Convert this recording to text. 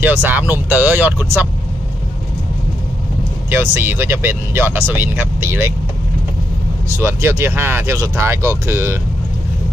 เที่ยว 3หนุ่มเต๋อยอดขุนทรัพย์ เที่ยว 4 ก็จะเป็นยอดอัศวินครับตีเล็ก ส่วนเที่ยวที่ 5 เที่ยวสุดท้ายก็คือ